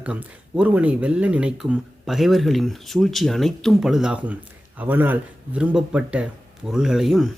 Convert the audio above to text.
ஒருவனை வெல்ல நினைக்கும் பகைவர்களின் சூழ்ச்சி அனைத்தும் பழுதாகும். அவனால் விரும்பப்பட்ட பொருள்களையும்.